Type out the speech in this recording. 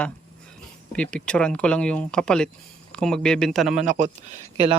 Pipicturan ko lang yung kapalit. Kung magbebenta naman ako, kailangan.